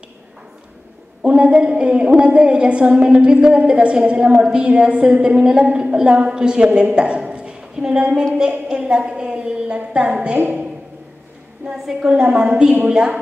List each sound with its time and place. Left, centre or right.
1.2 s a woman's voice: right
7.0 s a sound: centre
8.4 s a woman's voice: centre
11.7 s a woman's voice: centre